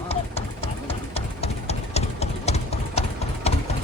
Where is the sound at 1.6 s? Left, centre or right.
Left.